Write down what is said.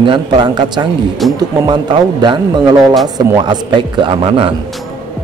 Dengan perangkat canggih untuk memantau dan mengelola semua aspek keamanan.